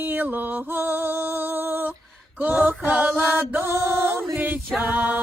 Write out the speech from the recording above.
Милого кохала довгий час.